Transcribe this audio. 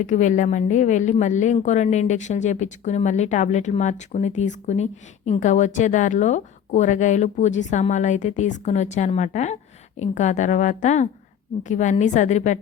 వెళ్ళామండి. వెళ్ళి మళ్ళీ ఇంకో 2 ఇంజక్షన్లు చేయించుకుని మళ్ళీ టాబ్లెట్లు మార్చుకుని తీసుకుని ఇంకా వచ్చే దారిలో కూరగాయలు పూజ సామాన్లు అయితే తీసుకుని వచ్చానమాట. ఇంకా తర్వాత ఇంక ఇవన్నీ సదిరి.